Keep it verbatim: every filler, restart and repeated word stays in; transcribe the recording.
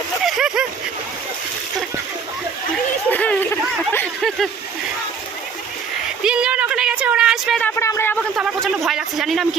তিনজন ওখানে গেছে, ওরা আসবে, তারপরে আমরা যাবো। কিন্তু আমার প্রচন্ড ভয় লাগছে, জানি না আমি কি।